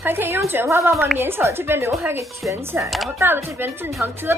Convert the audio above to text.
还可以用卷发棒把脸小的这边刘海给卷起来，然后大的这边正常遮。